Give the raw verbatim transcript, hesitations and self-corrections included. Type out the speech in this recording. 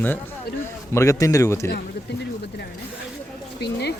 ഒരു മൃഗത്തിന്റെ രൂപത്തിൽ. മൃഗത്തിന്റെ രൂപത്തിലാണ്. പിന്നെ.